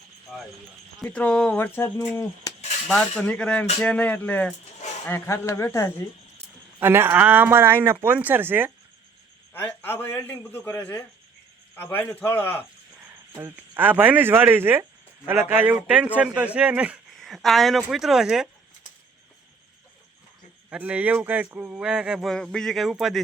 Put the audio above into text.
મિત્રો, વરસાદનું બહાર તો નીકળાય એમ છે નહીં, એટલે અહીંયા ખાટલા બેઠા છીએ. અને આ અમારા અહીંના પોન્સર છે. આ ભાઈ વેલ્ડિંગ બધું કરે છે. આ ભાઈનું થળ આ. આ ભાઈની જ વાડી છે, એટલે કાંઈ એવું ટેન્શન તો છે નહીં. આ એનો કૂતરો છે, એટલે એવું કાંઈ બીજી કાંઈ ઉપાધિ.